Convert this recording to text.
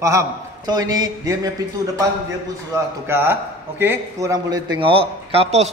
Faham? So ini dia punya pintu depan dia pun sudah tukar. Okey, korang boleh tengok carport.